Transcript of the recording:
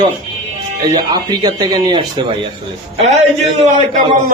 এই যে আফ্রিকা থেকে নিয়ে আসছে ভাই আসলে। এই যে আরেকটা মাল।